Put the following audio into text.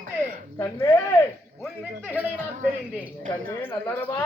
கண்ணே, உன் வித்தைகளை நான் தெரிந்தேன். கண்ணே நல்லறவா.